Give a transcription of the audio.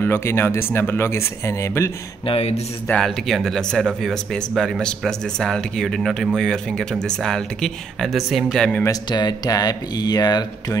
Lock key. Now this number lock is enabled. Now this is the Alt key on the left side of your space bar. You must press this Alt key. You do not remove your finger from this Alt key. At the same time, you must type year.